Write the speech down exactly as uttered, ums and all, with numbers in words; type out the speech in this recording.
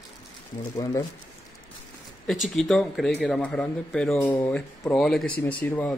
Como lo pueden ver. Es chiquito, creí que era más grande, pero es probable que sí me sirva.